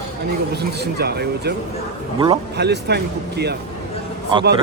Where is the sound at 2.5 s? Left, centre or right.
Right.